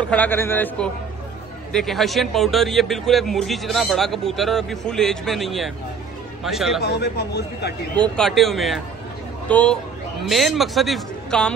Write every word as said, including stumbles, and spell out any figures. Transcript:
खड़ा करें जरा इसको। देखें हशियन पाउडर, ये बिल्कुल एक मुर्गी जितना बड़ा कबूतर है और अभी फुल एज में नहीं है माशाल्लाह। पाँव में पामोस भी काटे वो काटे हुए हैं। तो मेन मकसद इस काम।